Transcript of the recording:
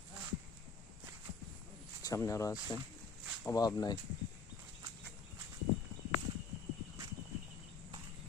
সামনে আরো আছে, অভাব নাই।